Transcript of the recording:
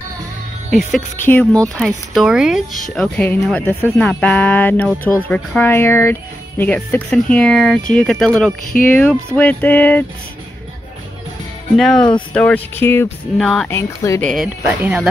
A 6-cube multi-storage. Okay, you know what? This is not bad. No tools required. You get 6 in here. Do you get the little cubes with it? No, storage cubes not included. But you know,